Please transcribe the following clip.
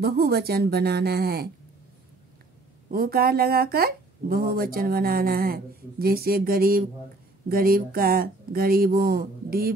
बहुवचन बनाना है। ओकार लगाकर बहुवचन बनाना है। जैसे गरीब, गरीब का गरीबों, दीप।